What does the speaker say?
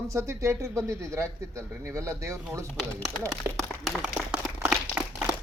ಒಂದ್ಸತಿ ಥಿಯೇಟ್ರಿಗೆ ಬಂದಿದ್ದಿದ್ರೆ ಆಗ್ತಿತ್ತಲ್ರಿ, ನೀವೆಲ್ಲ ದೇವ್ರನ್ನ ಉಳಿಸ್ಬೋದಾಗಿತ್ತಲ್ಲ.